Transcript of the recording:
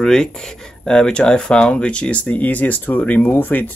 Trick which I found, which is the easiest to remove it.